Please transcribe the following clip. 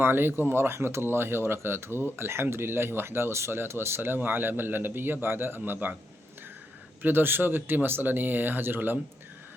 আলাইকুম ওয়া রাহমাতুল্লাহি ওয়া বারাকাতুহু। আলহামদুলিল্লাহি ওয়াহদা ওয়াসসালাতু ওয়াসসালামু আলা মান লা নাবিয়্যা বা'দা, আম্মা বা'দ। প্রিয় দর্শক, একটি মাসালা নিয়ে হাজির হলাম।